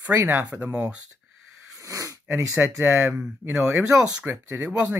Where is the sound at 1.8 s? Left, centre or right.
Right.